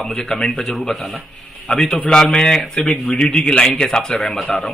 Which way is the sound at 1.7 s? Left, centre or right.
Centre.